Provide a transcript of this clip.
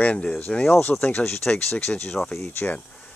End is. And he also thinks I should take 6 inches off of each end.